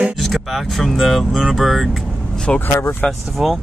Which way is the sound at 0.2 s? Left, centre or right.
Centre.